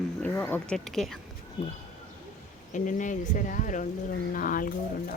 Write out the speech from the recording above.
ఇగో ఒక చెట్టుకే ఎన్ని ఉన్నాయి చూసారా? 2 2 4 2.